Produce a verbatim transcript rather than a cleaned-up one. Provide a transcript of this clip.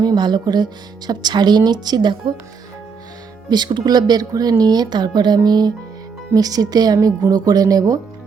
আমি ভালো করে সব ছাড়িয়ে নিচ্ছি। দেখো, বিস্কুটগুলো বের করে নিয়ে তারপরে আমি মিক্সিতে আমি গুঁড়ো করে নেব।